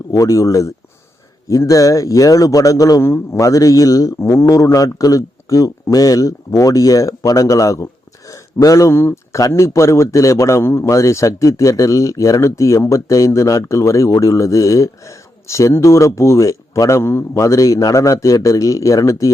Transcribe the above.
ஓடியுள்ளது. இந்த 7 படங்களும் மதுரையில் 300 நாட்களுக்கு மேல் ஓடிய படங்களாகும். மேலும் கன்னி பருவத்திலே படம் மதுரை சக்தி தியேட்டரில் 285 நாட்கள் வரை ஓடியுள்ளது. செந்தூர பூவே படம் மதுரை நடனா தியேட்டரில் 200.